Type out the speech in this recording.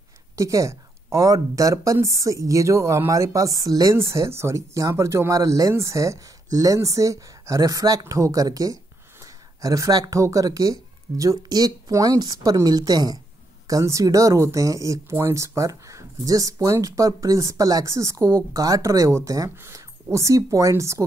ठीक है। और दर्पण से ये जो हमारे पास लेंस है, सॉरी यहाँ पर जो हमारा लेंस है, लेंस से रिफ्रैक्ट होकर के जो एक पॉइंट्स पर मिलते हैं, कंसीडर होते हैं एक पॉइंट्स पर, जिस पॉइंट पर प्रिंसिपल एक्सिस को वो काट रहे होते हैं उसी पॉइंट्स को।